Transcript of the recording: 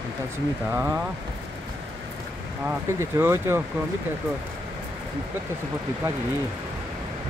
괜찮습니다. 아, 근데 저쪽 그 밑에 그 끝에서부터 여기까지.